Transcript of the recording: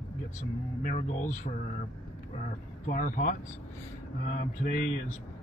Get some marigolds for our flower pots. Today is